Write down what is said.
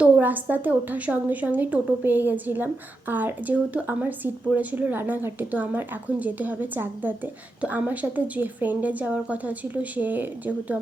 তো রাস্তাতে ওঠার সঙ্গে সঙ্গে টোটো পেয়ে গেছিলাম। আর যেহেতু আমার সিট পড়েছিল রানাঘাটে, তো আমার এখন যেতে হবে চাকদাতে। তো আমার সাথে যে ফ্রেন্ডের যাওয়ার কথা ছিল সে যেহেতু।